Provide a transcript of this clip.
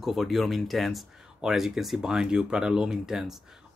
Go for Dior Intense, or as you can see behind you, Prada L'Homme Intense.